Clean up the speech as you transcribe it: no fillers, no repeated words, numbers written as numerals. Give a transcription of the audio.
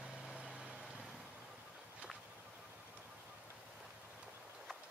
(no speech)